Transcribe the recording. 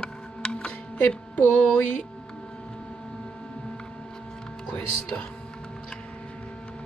E poi questa.